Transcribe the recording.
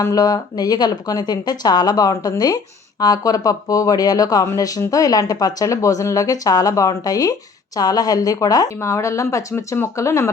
నెయ్యి కలుపుకొని తింటే చాలా బాగుంటుంది. ఆకుకూర పప్పు వడియాలు కాంబినేషన్తో ఇలాంటి పచ్చళ్ళు భోజనంలోకి చాలా బాగుంటాయి, చాలా హెల్దీ కూడా. ఈ మామిడల్లం పచ్చిమిర్చి ముక్కలు.